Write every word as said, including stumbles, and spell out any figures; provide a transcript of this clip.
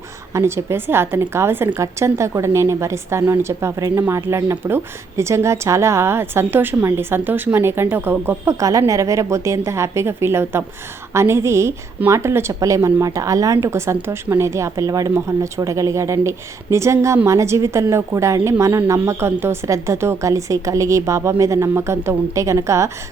అని చెప్పేసి, అతనికి కావాల్సిన ఖర్చంతా కూడా నేనే భరిస్తాను అని చెప్పి ఆ ఫ్రెండ్ మాట్లాడినప్పుడు నిజంగా చాలా సంతోషం అండి. సంతోషం అనే కంటే ఒక గొప్ప కల నెరవేరబోతే ఎంత హ్యాపీగా ఫీల్ అవుతాం అనేది మాటల్లో చెప్పలేమన్నమాట. అలాంటి ఒక సంతోషం అనేది ఆ పిల్లవాడి మొహంలో చూడగలిగాడండి. నిజంగా మన జీవితంలో కూడా అండి, మనం నమ్మకంతో శ్రద్ధతో కలిసి కలిగి బాబా మీద నమ్మకంతో ఉంటే కనుక.